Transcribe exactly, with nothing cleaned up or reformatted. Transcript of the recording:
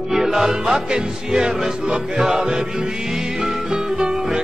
Y el alma que encierra es lo que ha de vivir.